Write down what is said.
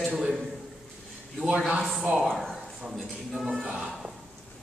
To him, "You are not far from the kingdom of God."